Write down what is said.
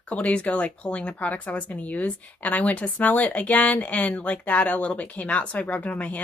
couple days ago, like pulling the products I was going to use, and I went to smell it again, and like that a little bit came out, so I rubbed it on my hand.